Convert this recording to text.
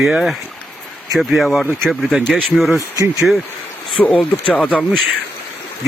Köprüye vardık. Köprüden geçmiyoruz. Çünkü su oldukça azalmış.